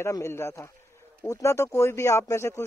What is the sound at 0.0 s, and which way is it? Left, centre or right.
Speech, left.